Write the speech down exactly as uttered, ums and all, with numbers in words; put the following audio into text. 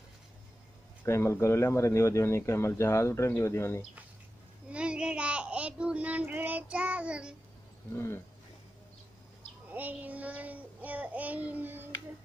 कंहिं महिल गलोलिया मरंदी वधी वञे, कंहिं महिल जहाज़ उॾरंदी वधी वञे। नंढड़ा एॾो नंढड़े जहाज़। हम्म।